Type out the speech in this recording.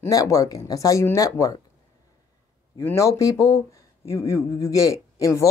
Networking. That's how you network. You know people, you get involved.